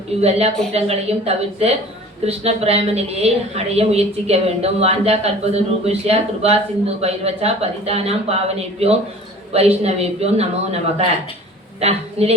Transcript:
இவ்வெல்லா குற்றங்களையும் தவிர்த்து கிருஷ்ண பிரேம நிலையை அடைய முயற்சிக்க வேண்டும். வாஞ்சா கல்பது ரூபஷ்யா கிருபா சிந்து பைரவச்சா பதிதானாம் பாவனேபியோ வைஷ்ணவேபியோ நமோ நமக. நிலை.